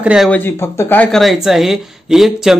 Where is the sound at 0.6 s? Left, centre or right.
Left.